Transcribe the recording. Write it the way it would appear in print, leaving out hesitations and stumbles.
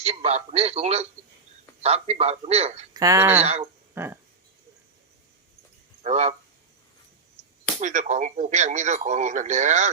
10 บาทพุ่นนี้ถุงละ30 บาทพุ่นนี้ ค่ะ แต่ละอย่าง ค่ะ แต่ว่า มีแต่ของแพงๆมีแต่ของนั่นแหละ